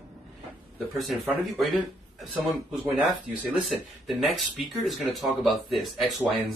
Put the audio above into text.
The person in front of you, or even someone who's going after you, say, listen, the next speaker is going to talk about this, X, Y, and